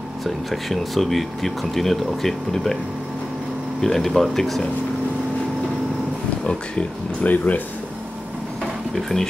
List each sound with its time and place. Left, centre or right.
0.2 s speech: centre
3.8 s speech: centre
6.4 s speech: centre
7.2 s speech: left
8.9 s speech: centre